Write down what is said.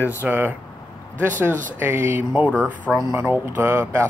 This is a motor from an old Bath.